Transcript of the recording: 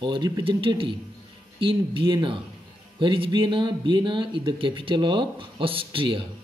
Or representative in Vienna. Where is Vienna? Vienna is the capital of Austria.